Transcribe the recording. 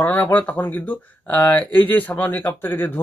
না পড়ে, তখন কিন্তু এই যে সাবমার্জিং কাপ থেকে যে